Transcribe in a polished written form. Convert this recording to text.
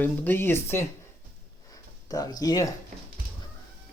Він буде їсти. Так, є.